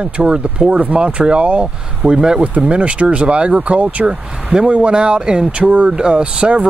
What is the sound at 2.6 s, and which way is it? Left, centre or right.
Speech, right.